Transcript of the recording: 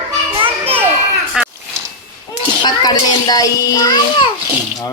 ഇപ്പൊ കടല എന്തായി?